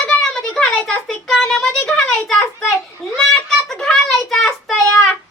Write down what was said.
गळ्यामध्ये घालायचं असतंय, कानामध्ये घालायचं असतंय, नाकात घालायचं असतंय.